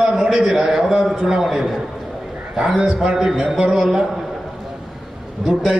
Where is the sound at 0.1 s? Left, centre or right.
Centre.